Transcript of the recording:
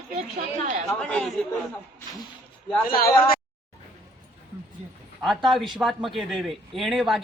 आता विश्वात्मके देवे येणे वागे.